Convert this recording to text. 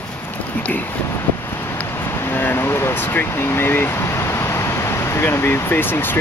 And then a little straightening maybe. You're going to be facing straight.